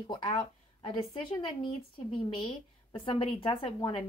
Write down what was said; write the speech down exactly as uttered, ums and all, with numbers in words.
Out. A decision that needs to be made, but somebody doesn't want to.